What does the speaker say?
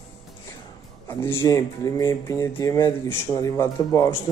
Ad esempio, le mie impegnative mediche sono arrivate a Boston.